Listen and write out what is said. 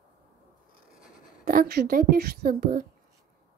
Также, да, пишется Б.